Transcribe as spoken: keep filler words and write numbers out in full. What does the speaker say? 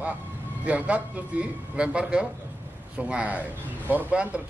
Diangkat terus dilempar ke sungai. Korban.